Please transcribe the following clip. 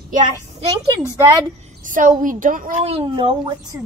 Yeah, I think it's dead, so we don't really know what to